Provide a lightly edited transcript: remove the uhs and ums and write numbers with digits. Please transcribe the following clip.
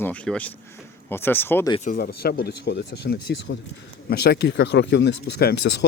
Знову ж таки, бачите. Оце сходи, і це зараз ще будуть сходи, це ще не всі сходи. Ми ще кілька кроків вниз спускаємося сходи.